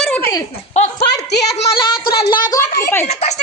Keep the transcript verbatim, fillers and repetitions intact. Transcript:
उठे ओ पाडती आज मला, तुला लाज वाटली पाहिजे. कष्ट.